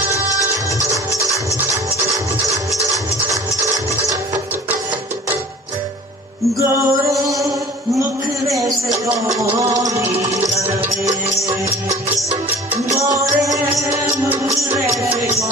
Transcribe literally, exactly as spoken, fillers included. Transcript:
गोरे मुखड़े से गोरी लगे, गोरे मुखड़े से।